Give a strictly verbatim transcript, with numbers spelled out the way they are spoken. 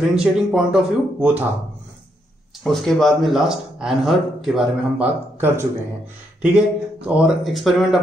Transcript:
Differentiating point of view वो था। उसके बाद में लास्ट एनहर्ब के बारे में हम बात कर चुके हैं, ठीक है। तो और एक्सपेरिमेंट।